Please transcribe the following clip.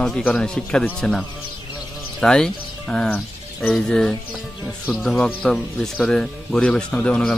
কি করে না, শিক্ষা দিচ্ছে না। তাই এই যে শুদ্ধ ভক্ত, বিশেষ করে গৌড়ীয় বৈষ্ণবদের অনুগামী।